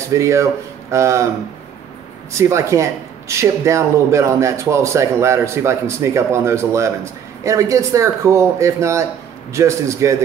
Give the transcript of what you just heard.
Video. See if I can't chip down a little bit on that 12-second ladder, see if I can sneak up on those 11s. And if it gets there, cool. If not, just as good.